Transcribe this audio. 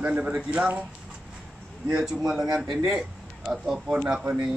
Daripada kilang dia cuma lengan pendek ataupun apa ni.